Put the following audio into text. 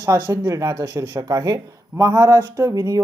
शासन निर्णयाचं शीर्षक आहे महाराष्ट्र.